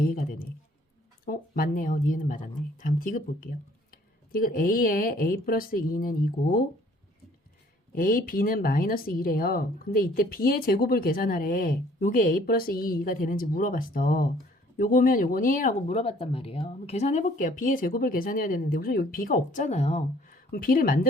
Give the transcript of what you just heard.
A가 되네. 어? 맞네요. 니은은 맞았네. 다음 디귿 볼게요. 디귿 A에 A 플러스 2는 2고 A, B는 마이너스 2래요. 근데 이때 B의 제곱을 계산하래. 요게 A 플러스 2, 2가 되는지 물어봤어. 요거면 요거니? 라고 물어봤단 말이에요. 한번 계산해 볼게요. B의 제곱을 계산해야 되는데 우선 여기 B가 없잖아요. 그럼 B를 만들어.